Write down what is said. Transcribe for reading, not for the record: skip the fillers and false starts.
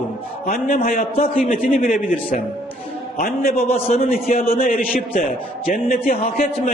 Annem hayatta kıymetini bilebilirsen. Anne babasının ihtiyarlığına erişip de cenneti hak etme.